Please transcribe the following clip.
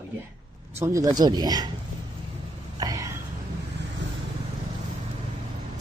一点，葱就在这里。哎呀。